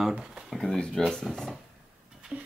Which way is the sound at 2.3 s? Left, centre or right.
Right.